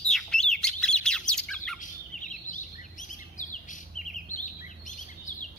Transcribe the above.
(no speech)